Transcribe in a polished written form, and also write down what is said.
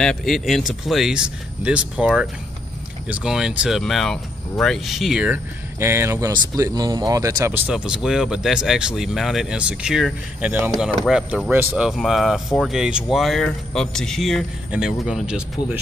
Snap it into place. This part is going to mount right here, and I'm going to split loom, all that type of stuff as well, but that's actually mounted and secure. And then I'm going to wrap the rest of my 4 gauge wire up to here, and then we're going to just pull it.